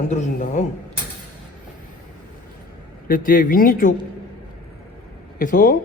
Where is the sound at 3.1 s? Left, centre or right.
Left.